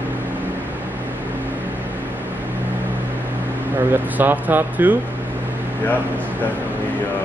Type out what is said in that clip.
All right, we got the soft top too. Yeah, this is definitely.